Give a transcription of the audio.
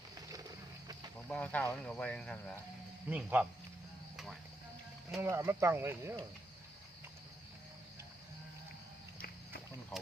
ของบ่าวเฒ่ามันก็ไว้จั่งซั่นล่ะ นิ่งความ มันว่าเอามาตั้งไว้เนี่ย คนเขา